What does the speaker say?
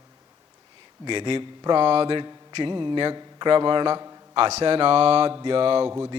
ഗതിപ്രാദക്ഷിണ്യക്രമണ അശനാദ്യാഹുതി.